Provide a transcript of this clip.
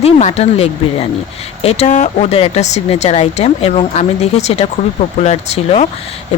Mutton leg biryani, এটা ওদের একটা সিগনেচার আইটেম এবং আমি দেখেছি এটা খুবই পপুলার ছিল।